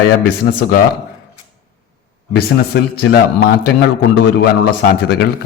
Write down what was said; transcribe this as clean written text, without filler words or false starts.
ബിസിനസ്സുകാർ ബിസിനസ്സിൽ ചില മാറ്റങ്ങൾ കൊണ്ടുവരുവാനുള്ള സാധ്യതകൾ.